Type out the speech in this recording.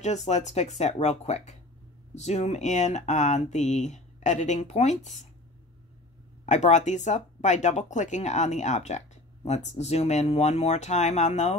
Just let's fix that real quick. Zoom in on the editing points. I brought these up by double clicking on the object. Let's zoom in one more time on those.